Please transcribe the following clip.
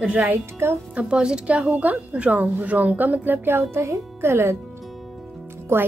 Right का opposite क्या होगा? रॉन्ग। रॉन्ग का मतलब क्या होता है? गलत।